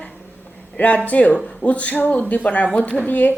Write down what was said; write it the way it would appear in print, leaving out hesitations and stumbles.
রাজ্যেও উৎসাহ উদ্দীপনার মধ্য দিয়ে।